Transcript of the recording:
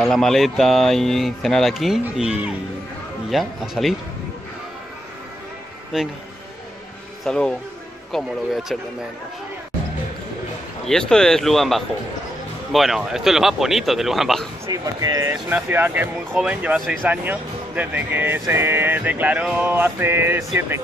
La maleta y cenar aquí y ya, a salir. Venga, hasta luego. ¿Cómo lo voy a echar de menos? Y esto es Lubán Bajo. Bueno, esto es lo más bonito de Lubán Bajo. Sí, porque es una ciudad que es muy joven, lleva 6 años, desde que se declaró hace 7.